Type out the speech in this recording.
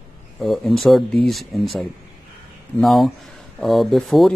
insert these inside. Now before